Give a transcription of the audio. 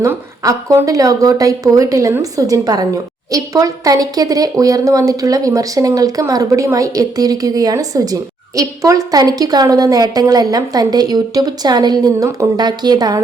Account ലോഗൗട്ടായി പോയിട്ടില്ലെന്നും Sujin പറഞ്ഞു. ഇപ്പോൾ തനിക്കെതിരെ ഉയർന്നു വന്നിട്ടുള്ള വിമർശനങ്ങൾക്ക് മറുപടിയുമായി എത്തിയിരിക്കുകയാണ് സുജിൻ. ഇപ്പോൾ തനിക്ക് കാണുന്ന നേട്ടങ്ങളെല്ലാം തന്റെ യൂട്യൂബ് ചാനലിൽ നിന്നും ഉണ്ടാക്കിയതാണ്.